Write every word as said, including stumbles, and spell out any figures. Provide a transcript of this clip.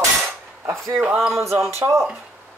A few almonds on top.